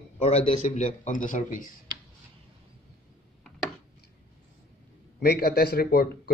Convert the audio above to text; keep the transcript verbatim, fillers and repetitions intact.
or adhesive left on the surface. Make a test report.